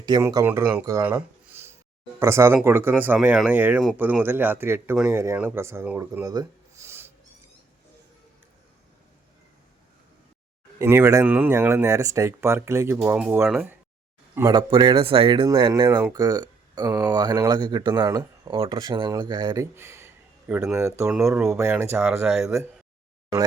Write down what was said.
ATM counter നമുക്ക് കാണാം. പ്രസാദം കൊടുക്കുന്ന സമയമാണ് 7:30 മുതൽ രാത്രി 8 മണി വരെയാണ് പ്രസാദം കൊടുക്കുന്നത്. ഇനി ഇവിടെ നിന്നും ഞങ്ങൾ നേരെ സ്നേക്ക് പാർക്കിലേക്ക് പോകാൻ പോവുകയാണ്. മടപ്പുരയുടെ സൈഡിൽ നിന്ന് തന്നെ നമുക്ക് വാഹനങ്ങളൊക്കെ കിട്ടുന്നതാണ്. ഓട്ടോറിക്ഷ ഞങ്ങൾ കയറി ഇവിടുന്ന് 90 രൂപയാണ് ചാർജായത്.